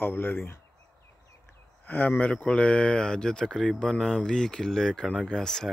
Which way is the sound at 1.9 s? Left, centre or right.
Left.